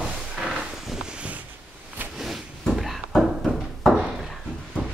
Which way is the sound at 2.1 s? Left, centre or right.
Centre.